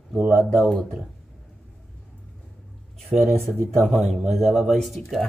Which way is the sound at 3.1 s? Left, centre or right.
Centre.